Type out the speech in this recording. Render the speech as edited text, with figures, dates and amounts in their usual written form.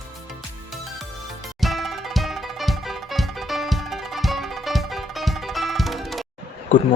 Good.